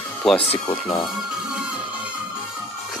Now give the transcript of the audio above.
Пластик вот на.